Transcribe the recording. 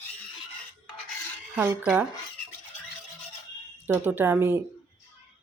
হালকা যতটা আমি।